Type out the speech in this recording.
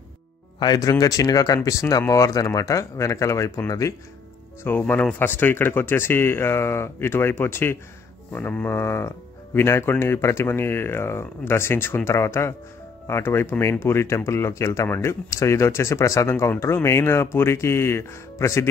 ఆ ఎదురుగా చిన్నగా కనిపిస్తుంది అమ్మవారిది అనమాట, వెనకాల వైపు ఉన్నది. సో మనం ఫస్ట్ ఇక్కడికి వచ్చేసి ఇటువైపు వచ్చి మనం వినాయకుడిని ప్రతిమని దర్శించుకున్న తర్వాత అటువైపు మెయిన్ పూరి టెంపుల్లోకి వెళ్తామండి. సో ఇది వచ్చేసి ప్రసాదం కౌంటర్. మెయిన్ పూరికి ప్రసిద్ధి.